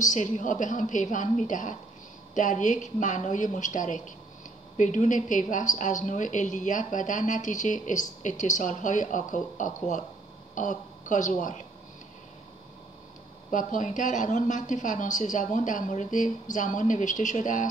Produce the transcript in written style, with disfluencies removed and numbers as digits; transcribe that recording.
سری ها به هم پیوند می دهد در یک معنای مشترک، بدون پیوست از نوع علیت و در نتیجه اتصال های causal. و پایینتر در آن متن فرانسه زبان در مورد زمان نوشته شده است.